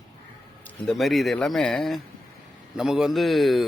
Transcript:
இந்த மாதிரி இது எல்லாமே நமக்கு வந்து.